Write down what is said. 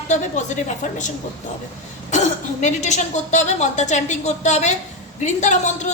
হবে, positive affirmation করতে হবে, মেডিটেশন করতে হবে, মন্ত্র চ্যান্টিং করতে হবে, গ্রিন তারা মন্ত্র।